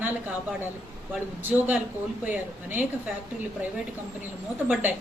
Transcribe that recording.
కాపాడాలి. వాళ్ళు ఉద్యోగాలు కోల్పోయారు. అనేక ఫ్యాక్టరీలు, ప్రైవేటు కంపెనీలు మూతపడ్డాయి.